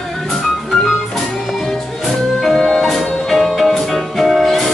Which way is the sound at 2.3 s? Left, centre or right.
Centre.